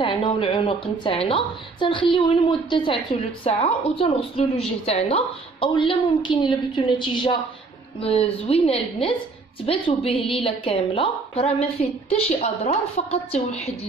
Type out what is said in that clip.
تاعنا والعنق نتاعنا. تنخليوه لمدة تاع ثلث ساعة وتنغسلوا الوجه تاعنا، اولا ممكن الا بغيتو نتيجة زوينة البنات تباتوا به ليلة كاملة، راه ما فيه حتى شي اضرار، فقط توحد.